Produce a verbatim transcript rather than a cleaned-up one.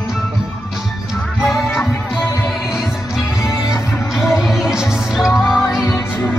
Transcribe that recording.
Every day's a different page, a story.